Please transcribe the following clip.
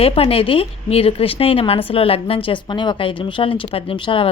రేపు అనేది మీరు కృష్ణయ్యని మనసులో లగ్నం చేసుకుని ఒక 5 నిమిషాల నుంచి 10 నిమిషాల.